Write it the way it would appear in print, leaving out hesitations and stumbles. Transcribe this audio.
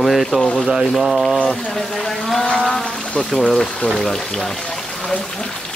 おめでとうございます。今年もよろしくお願いします。